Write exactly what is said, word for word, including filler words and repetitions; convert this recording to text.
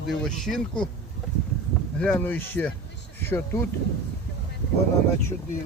Вощинку. Гляну ще, що тут вона начудила.